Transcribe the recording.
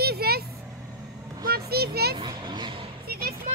See this? Mom, see this? See this, Mom?